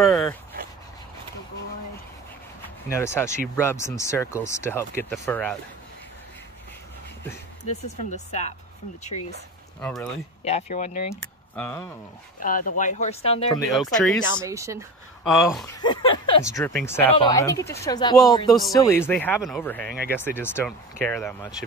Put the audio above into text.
Fur. Good boy. Notice how she rubs in circles to help get the fur out. This is from the sap from the trees. Oh, really? Yeah, if you're wondering. Oh. The white horse down there. From the oak trees? Like a Dalmatian. Oh, it's dripping sap on them. I think it just shows up. Well, those sillies, they have an overhang. I guess they just don't care that much.